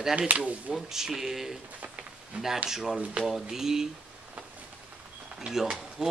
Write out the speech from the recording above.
بدن دوم چیه؟ Natural body یا.